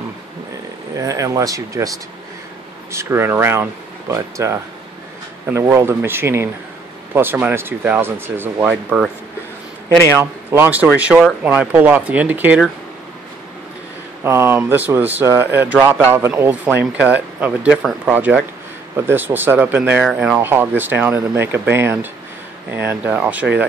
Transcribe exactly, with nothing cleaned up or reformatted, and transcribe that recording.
Unless you're just screwing around. But uh, in the world of machining, plus or minus two thousandths is a wide berth. Anyhow, long story short, when I pull off the indicator, um, this was uh, a drop out of an old flame cut of a different project, but this will set up in there, and I'll hog this down and make a band, and uh, I'll show you that.